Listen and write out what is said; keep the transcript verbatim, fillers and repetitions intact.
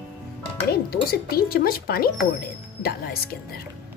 मैंने दो से तीन चम्मच पानी और डाला इसके अंदर।